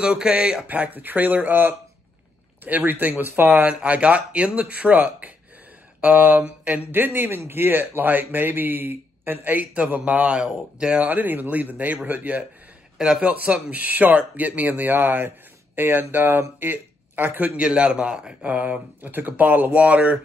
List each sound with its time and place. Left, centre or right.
0.0 s a man's voice: centre
0.7 s speech: right
3.4 s speech: centre
11.1 s speech: right
12.9 s speech: centre; by 17.5 s right
17.6 s a man's voice: centre
18.5 s speech: right